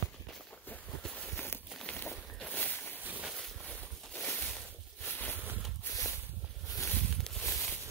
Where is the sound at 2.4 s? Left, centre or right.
Left.